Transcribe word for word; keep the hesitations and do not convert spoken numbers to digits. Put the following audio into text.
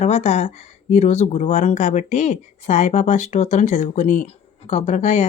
తర్వాత ఈరోజు గురువారం కాబట్టి సాయిబాబా స్తోత్రం చదువుకుని కొబ్బరికాయ.